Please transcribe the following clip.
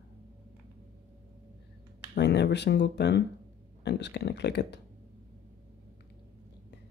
Line every single pin and just kind of click it.